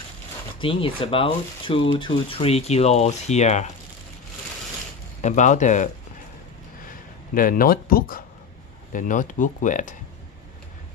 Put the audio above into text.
I think it's about 2 to 3 kilos here. About the notebook weight.